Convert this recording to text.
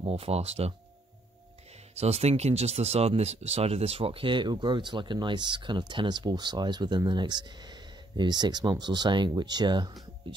More faster. So I was thinking just the side of this rock here, it will grow to like a nice kind of tennis ball size within the next maybe 6 months or something, which